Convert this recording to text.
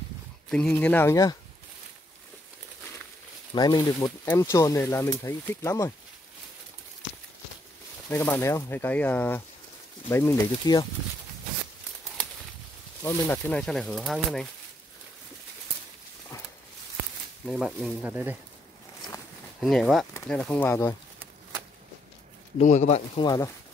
Tình hình thế nào nhá. Nay mình được một em chồn này là mình thấy thích lắm rồi. Đây các bạn thấy không? Thấy cái bẫy mình để chỗ kia không? Ôi, mình đặt thế này sao lại hở hang thế này? Đây các bạn, mình đặt đây đây. Nhẹ quá, đây là không vào rồi. Đúng rồi các bạn, không vào đâu.